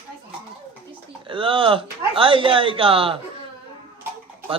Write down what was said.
Hello. Ay, ay ka.